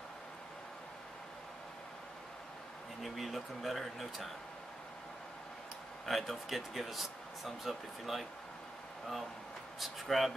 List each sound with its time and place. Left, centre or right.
3.0 s speech: centre
6.0 s speech: centre
9.8 s speech: centre